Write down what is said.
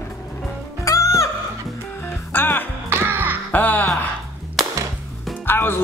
I was a